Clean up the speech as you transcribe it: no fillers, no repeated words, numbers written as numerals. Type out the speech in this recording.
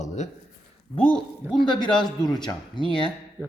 Bunda biraz duracağım. Niye?